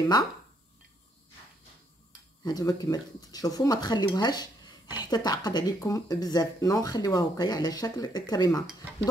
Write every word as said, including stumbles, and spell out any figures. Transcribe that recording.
هانتوما كما تشوفوا، ما تخليوهاش حتى تعقد عليكم بزاف، non، خليوها هكايا على شكل كريمة.